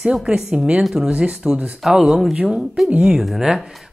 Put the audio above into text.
Seu crescimento nos estudos ao longo de um período, né?